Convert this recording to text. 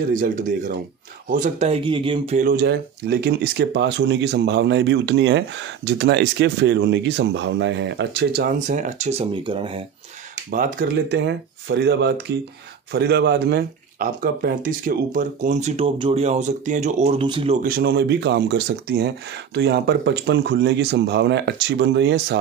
Result देख रहा हूँ। हो सकता है कि ये गेम फेल हो जाए, लेकिन इसके पास होने की संभावनाएं भी उतनी हैं जितना इसके फेल होने की संभावनाएं हैं। अच्छे चांस हैं, अच्छे समीकरण हैं। बात कर लेते हैं फरीदाबाद की। फरीदाबाद में आपका 35 के ऊपर कौन सी टॉप जोड़ियां हो सकती हैं जो और दूसरी लोकेशनों में भी काम कर सकती हैं, तो यहाँ पर 55 खुलने की संभावनाएं अच्छी बन रही हैं।